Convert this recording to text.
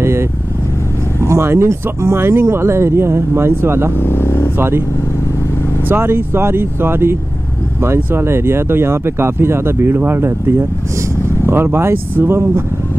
ये माइनिंग वाला एरिया है, माइंस वाला, sorry sorry sorry sorry, mines वाला एरिया है। तो यहाँ पे काफ़ी ज़्यादा भीड़ भाड़ रहती है। और भाई शुभम।